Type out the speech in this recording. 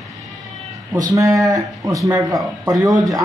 उसमें प्रयोग।